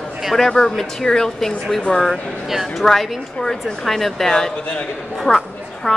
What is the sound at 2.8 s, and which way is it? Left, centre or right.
A woman's voice, centre.